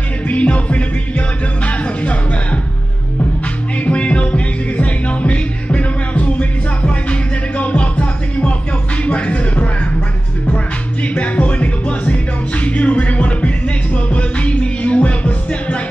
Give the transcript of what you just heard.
It'll be no finna be your demise. Fuck you talk about? Ain't playing no games, niggas hating on me. Been around too many top flight niggas that'll go off top, take you off your feet, right into the ground, right into the ground. Get back for a nigga bust it, don't cheat. You don't really wanna be the next, but believe me, you ever step like.